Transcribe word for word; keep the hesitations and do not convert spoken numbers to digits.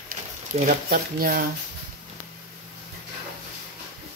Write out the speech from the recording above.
Yung laptop niya.